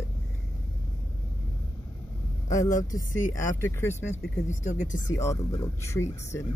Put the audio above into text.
I love to see after Christmas because you still get to see all the little treats and